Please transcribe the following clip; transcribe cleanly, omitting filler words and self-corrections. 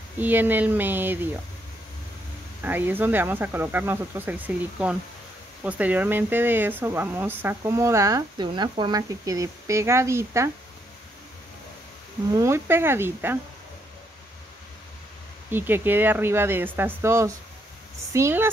Y en el medio. Ahí es donde vamos a colocar nosotros el silicón. Posteriormente de eso vamos a acomodar de una forma que quede pegadita, muy pegadita, y que quede arriba de estas dos, sin